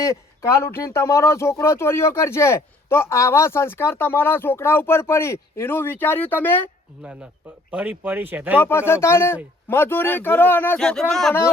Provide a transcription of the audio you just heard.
કાલ ઉઠીને તમારો છોકરો ચોરીઓ કરશે તો આવા સંસ્કાર તમારા છોકરા ઉપર પડી, એનું વિચાર્યું તમે? ના ના, પડી પડી. તો પછી તાણે મજૂરી કરો અને છોકરાને ભણાવો.